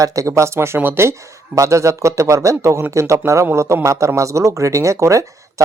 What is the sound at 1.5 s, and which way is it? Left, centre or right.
Speech, right.